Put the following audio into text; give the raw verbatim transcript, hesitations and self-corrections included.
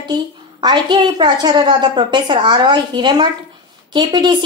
I T I ಪ್ರಾಚಾರ್ಯರಾದ professor R Y Hiremath, K P D C.